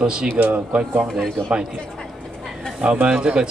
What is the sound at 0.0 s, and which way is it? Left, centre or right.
Speech, centre.